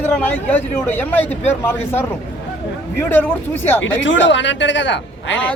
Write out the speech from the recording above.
నాయక్ గెలిచినోడు ఎన్న అయితే పేరు 4-5 సార్లు వీడియోలు కూడా చూసా. ఇటు చూడు అని అంటాడు కదా ఆయన.